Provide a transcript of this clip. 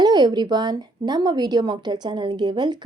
Everyone, ನಮ್ಮ video mocktail ಚಾನಲ್ಗೆ welcome.